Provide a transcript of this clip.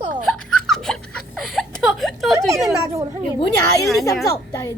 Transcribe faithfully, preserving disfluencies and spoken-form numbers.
더, 더 한 개는 놔줘, 한 개. 뭐냐? 일, 이, 삼, 사. 나.